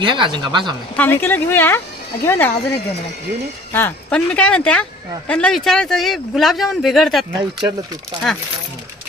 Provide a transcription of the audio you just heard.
घ्या का अजून का बस आम्ही. 1 किलो घेऊया, घेऊ ना, अजून एक घेऊ ना. हा, पण मी काय म्हणते हा, त्यांना विचारायचं, हे गुलाबजामुन बिघडतात का? नाही विचारलं ते. हा.